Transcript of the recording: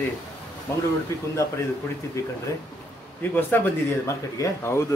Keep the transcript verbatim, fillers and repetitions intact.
ಮಂಗಳೂರು, ಉಡುಪಿ, ಕುಂದಾಪುರ ಇದು ಕುಡಿತಿದ್ವಿ ಕಣ್ರಿ. ಈಗ ಹೊಸದಾಗಿ ಬಂದಿದೆಯಾ ಮಾರ್ಕೆಟ್ಗೆ? ಹೌದು.